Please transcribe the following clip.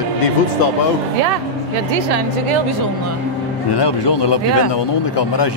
Die voetstappen ook. Ja, die zijn natuurlijk heel bijzonder. Die zijn heel bijzonder, loopt die vent nou aan de onderkant. Maar als